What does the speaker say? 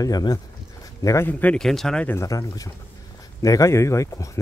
하려면 내가 형편이 괜찮아야 된다라는 거죠. 내가 여유가 있고.